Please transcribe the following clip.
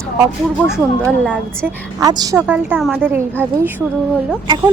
অপূর্ব সুন্দর লাগছে। আজ সকালটা আমাদের এইভাবেই শুরু হলো। এখন।